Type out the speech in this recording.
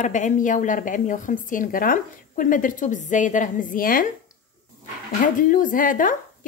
400 ولا 450 غرام، كل ما درتو بالزايد راه مزيان. هاد اللوز هذا.